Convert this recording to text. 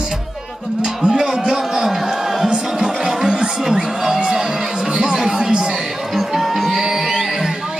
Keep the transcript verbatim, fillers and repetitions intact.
Yo, Dama, this one coming out really soon. Yeah.